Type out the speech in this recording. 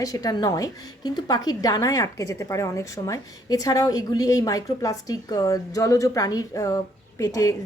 সেটা নয়, কিন্তু পাখির ডানায় আটকে যেতে পারে অনেক সময়। এছাড়াও এগুলি এই মাইক্রোপ্লাস্টিক জলজ প্রাণীর পেটে।